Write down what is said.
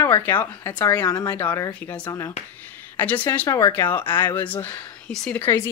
My workout. That's Ariyana, my daughter, if you guys don't know. I just finished my workout. You see the crazy